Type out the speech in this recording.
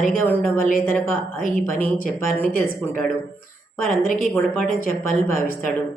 ఉండడం వల్లే తనకు ఈ పని చెప్పారని తెలుసుకుంటాడు. వారందరికీ గుణపాఠం చెప్పాలని భావిస్తాడు.